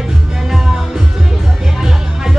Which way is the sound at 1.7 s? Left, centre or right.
Centre.